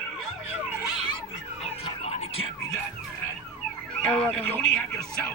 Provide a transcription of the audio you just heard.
No, you can't! Oh, come on, it can't be that bad. You only have yourself.